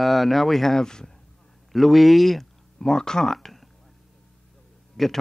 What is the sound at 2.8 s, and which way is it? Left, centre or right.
Speech, centre.